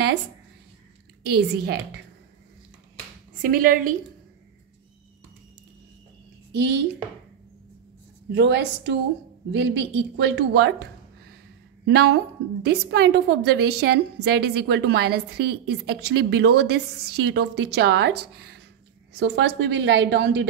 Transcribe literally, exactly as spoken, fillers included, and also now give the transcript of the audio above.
As A Z hat. Similarly, E rho S two will be equal to what? Now this point of observation z is equal to minus three is actually below this sheet of the charge. So first we will write down the